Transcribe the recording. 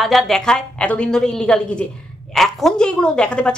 যা দেখায় এতদিন ধরে ইলিগাল লিখেছে, এখন যেগুলো দেখাতে পারছে।